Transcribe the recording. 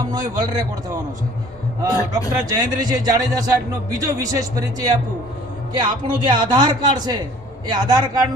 World record થવાનો છે. Doctor Jayendrasinh Jadeja સાહેબનો બીજો વિશેષ પરિચય આપું કે આપણું જે આધાર કાર્ડ છે એ આધાર કાર્ડ.